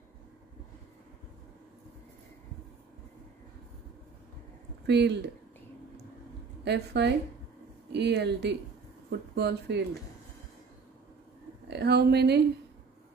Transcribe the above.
Field. FIELD, football field. How many?